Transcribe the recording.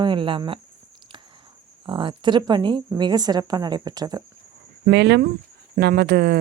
இல்லாமல் திருப்பணி மிக சிறப்பாக நடைபெற்றது. மேலும் நமது.